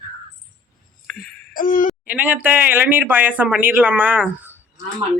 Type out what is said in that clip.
என்னங்கத்த, இளநீர் பாயாசம் பண்ணிடலாமா? ஆமாம்.